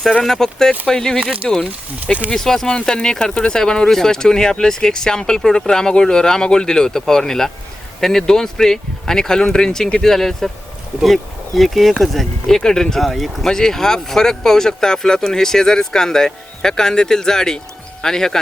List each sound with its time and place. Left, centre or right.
0.0 s speech: centre
1.2 s speech: centre
2.3 s speech: centre